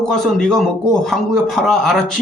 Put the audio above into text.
가서 네가 먹고 한국에 팔아. 알았지?